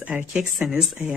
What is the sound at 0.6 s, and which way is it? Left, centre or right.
Speech, centre.